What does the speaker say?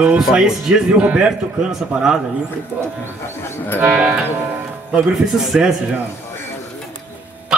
Eu saí esses dias e vi o Roberto tocando essa parada ali. Eu falei, pô. O bagulho fez sucesso já.